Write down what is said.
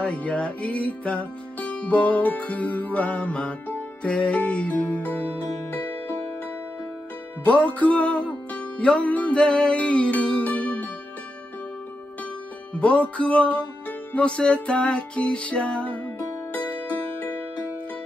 いた。僕は待っている。僕を呼んでいる。僕を乗せた汽車。